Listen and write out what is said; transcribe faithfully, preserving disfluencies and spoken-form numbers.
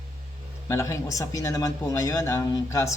Malaking usapin na naman po ngayon ang kaso.